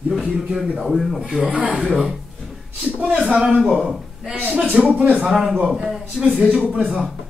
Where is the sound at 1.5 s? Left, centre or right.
Right.